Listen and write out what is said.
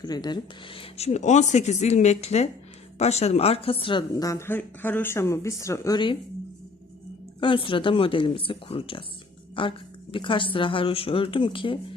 Ederim. Şimdi 18 ilmekle başladım. Arka sıradan haroşamı bir sıra öreyim. Ön sırada modelimizi kuracağız. Birkaç sıra haroşa ördüm ki.